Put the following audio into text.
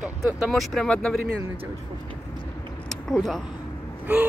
Там можешь прям одновременно делать фотки. О, да.